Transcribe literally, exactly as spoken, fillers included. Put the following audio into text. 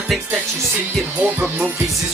Things that you see in horror movies is.